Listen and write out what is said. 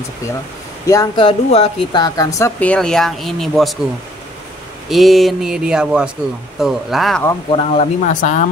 Sepil. Yang kedua kita akan sepil yang ini bosku. Ini dia bosku. Tuh lah om, kurang lebih mah sama.